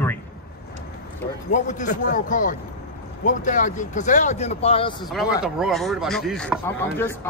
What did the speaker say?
What would this world call you? What would they identify? Because they identify us as I'm not worried about the world. I'm worried about Jesus.